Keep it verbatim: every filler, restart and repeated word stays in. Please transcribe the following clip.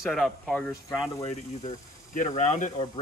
Set up, Poggers found a way to either get around it or break.